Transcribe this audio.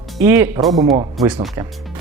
І робимо висновки.